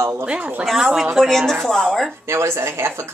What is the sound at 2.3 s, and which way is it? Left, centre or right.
Speech, right.